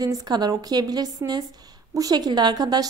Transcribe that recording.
Kadar okuyabilirsiniz. Bu şekilde arkadaşlar.